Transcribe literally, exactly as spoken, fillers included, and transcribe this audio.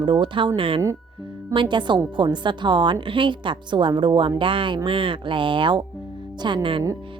รู้เท่านั้น มันจะส่งผลสะท้อนให้กับส่วนรวมได้มากแล้ว ฉะนั้น